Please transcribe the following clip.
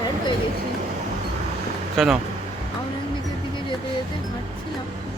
হয়ে গেছি। কেন? আউলিং বিচের দিকে যেতে যেতে হাঁটছিলাম।